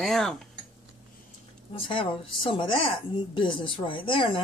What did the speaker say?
Now, let's have some of that business right there now.